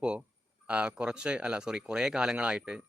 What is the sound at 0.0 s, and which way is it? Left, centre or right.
Speech, centre.